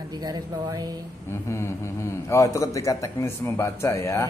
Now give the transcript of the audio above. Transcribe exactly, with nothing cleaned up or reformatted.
Di garis bawahi. Hmm, hmm, hmm. Oh, itu ketika teknis membaca ya.